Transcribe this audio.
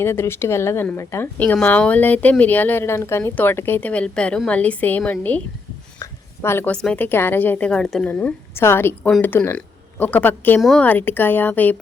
మీద దృష్టి వెళ్ళదనమాట. ఇంకా మా వాళ్ళు అయితే మిరియాలు ఎరడానికని తోటకైతే వెళ్ళిపోయారు. మళ్ళీ సేమ్ అండి, వాళ్ళ కోసం అయితే క్యారేజ్ అయితే కడుతున్నాను, సారీ వండుతున్నాను. ఒక పక్కేమో అరటికాయ.